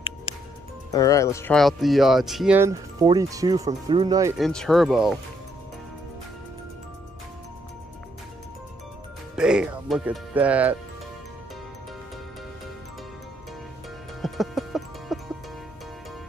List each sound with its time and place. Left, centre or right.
0.0 s music: centre
0.9 s speech: centre
9.3 s speech: centre
14.2 s music: centre